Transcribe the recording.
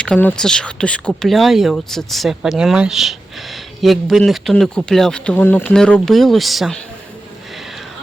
Ну це ж хтось купляє оце це, понімаєш? Якби ніхто не купляв, то воно б не робилося.